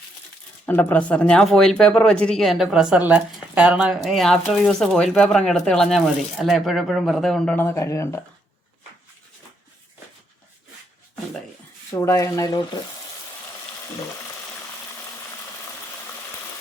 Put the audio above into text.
എന്റെ പ്രഷർ ഞാൻ foil paper വെച്ചിരിക്കുക എന്റെ പ്രഷറിൽ. കാരണം ഈ after use foil paper അങ്ങ് എടുത്ത് കളഞ്ഞാൽ മതി. അല്ല എപ്പോഴെപ്പോഴും വെറുതെ കൊണ്ടുപോകണമെന്ന് കഴുകണ്ട. ചൂടായ എണ്ണയിലോട്ട് ഇടുക.